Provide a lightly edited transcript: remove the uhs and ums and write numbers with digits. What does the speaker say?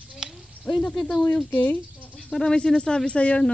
Uy, nakita mo yung K? Para may sinasabi sa'yo, no?